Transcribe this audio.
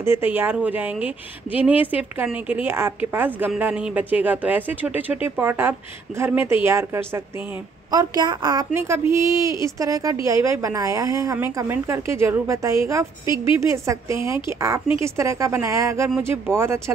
तैयार हो जाएंगे, जिन्हें शिफ्ट करने के लिए आपके पास गमला नहीं बचेगा। तो ऐसे छोटे छोटे पॉट आप घर में तैयार कर सकते हैं। और क्या आपने कभी इस तरह का DIY बनाया है? हमें कमेंट करके ज़रूर बताइएगा। पिक भी भेज सकते हैं कि आपने किस तरह का बनाया है। अगर मुझे बहुत अच्छा